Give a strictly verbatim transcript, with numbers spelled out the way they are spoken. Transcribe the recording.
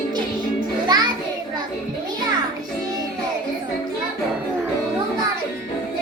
브라질, 브라질리아, 칠레, 산티아고, 우루과이.